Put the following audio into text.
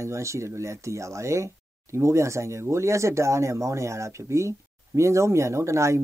စွမ်းရှိတယ်လို့လည်းသိရပါတယ်။ဒီမိုးပျံဆိုင်ကယ်ကိုလျှပ်စစ်ဓာတ်အားနဲ့မောင်းနှင်ရတာဖြစ်ပြီးအမြင့်ဆုံးမြန်နှုန်းတနာရီ